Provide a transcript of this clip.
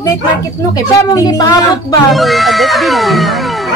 Night market no kay Siya mong gipaabot ba? Ay, birthday na.